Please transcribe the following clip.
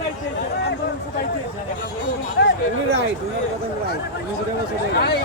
উনি রাইট, উনার কথা রাইট, উনি যেটা বলছে।